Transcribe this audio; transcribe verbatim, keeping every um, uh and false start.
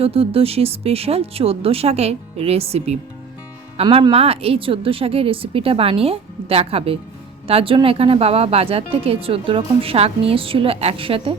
চতুর্দশী special চোদ্দো শাকের recipe. আমার মা এই চোদ্দো শাকের রেসিপিটা বানিয়ে দেখাবে, তার জন্য এখানে বাবা বাজার থেকে চোদ্দো রকম শাক নিয়ে এসেছিলো একসাথে।